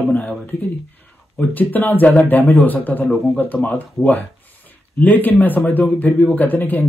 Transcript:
बनाया हुआ है, ठीक है जी। और जितना ज़्यादा डैमेज हो सकता था लोगों का एतमाद हुआ है, लेकिन मैं समझता हूँ कि फिर भी वो कहते हैं कि।